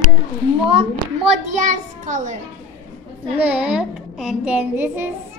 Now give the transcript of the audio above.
Modia's color. Look, and then this is